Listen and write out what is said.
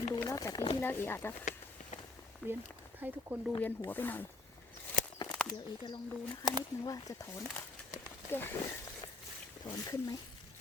ดูแล้วแต่ปีที่แล้วเออาจจะ เวียนให้ทุกคนดูเวียนหัวไปหน่อย เดี๋ยวเอจะลองดูนะคะ นิดนึงว่าจะถอน แก ถอนขึ้นไหม